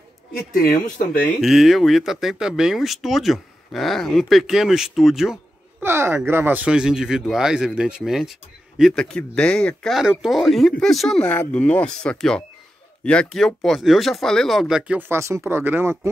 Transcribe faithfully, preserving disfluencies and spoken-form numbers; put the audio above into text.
E temos também... E o Ita tem também um estúdio, né? Um pequeno estúdio para gravações individuais, evidentemente. Ita, que ideia, cara, eu tô impressionado. Nossa, aqui, ó. E aqui eu posso, eu já falei logo, daqui eu faço um programa com